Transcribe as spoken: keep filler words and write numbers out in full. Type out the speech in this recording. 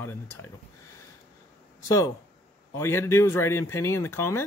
In the title. So all you had to do was write in penny in the comments.